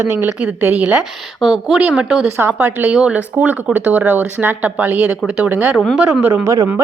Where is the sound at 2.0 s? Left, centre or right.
Centre; by 5.0 s right.